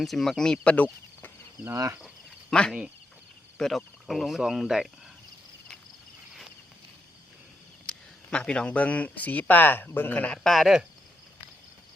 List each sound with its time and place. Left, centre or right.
0.0 s speech: centre
0.6 s speech: left
1.7 s speech: right
2.5 s speech: centre
7.9 s speech: centre
10.3 s speech: centre
10.6 s speech: centre